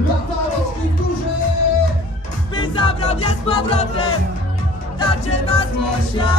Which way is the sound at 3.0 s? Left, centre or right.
Centre.